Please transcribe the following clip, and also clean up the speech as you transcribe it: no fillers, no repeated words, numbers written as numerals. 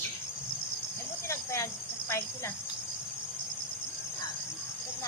Ay, buti nagpayag sila.